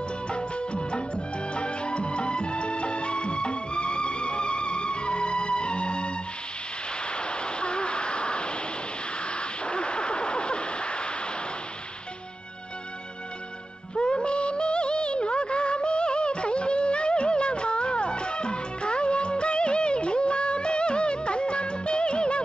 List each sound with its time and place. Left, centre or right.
0.3 s music: left
7.1 s vehicle: left
13.9 s music: left